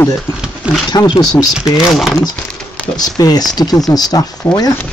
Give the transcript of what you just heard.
It. It comes with some spare ones. Got spare stickers and stuff for you.